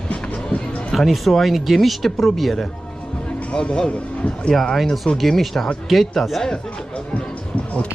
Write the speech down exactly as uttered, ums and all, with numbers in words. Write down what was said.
Kann ich so eine gemischte probieren? Halbe, halbe. Ja, eine so gemischte. Geht das? Ja, ja, sicher.